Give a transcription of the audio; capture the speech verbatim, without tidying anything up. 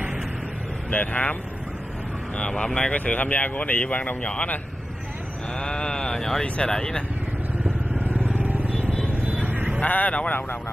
Đề Thám. À, và hôm nay có sự tham gia của nị bạn đồng nhỏ nè. À, nhỏ đi xe đẩy nè. À, đâu đâu đâu đâu.